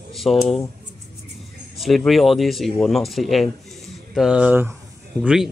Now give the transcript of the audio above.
So slippery, all this, it will not slip. And the grip.